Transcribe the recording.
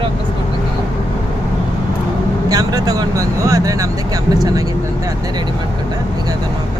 ವಾಪಸ್ ಕೊಡ್ಬೇಕೀಗ. ಕ್ಯಾಮ್ರಾ ತೊಗೊಂಡು ಬಂದ್ವು, ಆದರೆ ನಮ್ಮದೇ ಕ್ಯಾಮ್ರಾ ಚೆನ್ನಾಗಿತ್ತಂತೆ, ಅದೇ ರೆಡಿ ಮಾಡ್ಕೊಂಡೆ. ಈಗ ಅದನ್ನು ವಾಪಸ್.